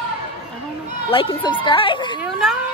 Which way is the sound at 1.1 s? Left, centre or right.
Centre.